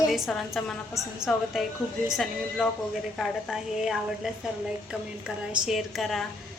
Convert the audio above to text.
सर्वांचं मनापासून स्वागत आहे. खूप दिवसांनी मी ब्लॉग वगैरे काढत आहे. आवडल्यास तर लाईक, कमेंट करा, शेअर करा.